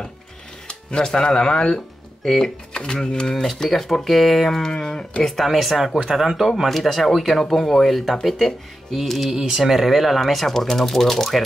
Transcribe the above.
No está nada mal. ¿Me explicas por qué esta mesa cuesta tanto? Maldita sea, hoy que no pongo el tapete y se me revela la mesa porque no puedo coger.